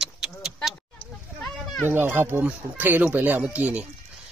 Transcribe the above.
เบิ่งเอาครับผม ผมเทลงไปแล้วเมื่อกี้นี่